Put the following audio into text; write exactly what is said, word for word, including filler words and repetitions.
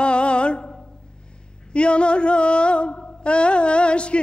Yanaram eşk.